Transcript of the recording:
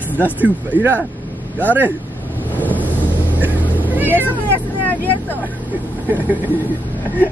That's too. Mira, got it. Y eso que ya se abierto.